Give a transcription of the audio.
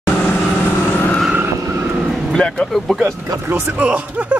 Бля, багажник открылся.